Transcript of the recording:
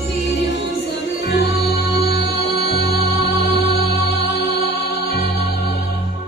Березовый.